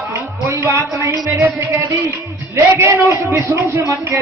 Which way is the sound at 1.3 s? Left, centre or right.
Right.